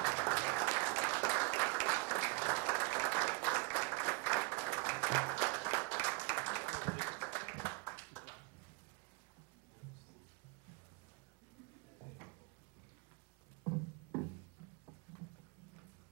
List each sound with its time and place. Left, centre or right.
0.0 s applause: left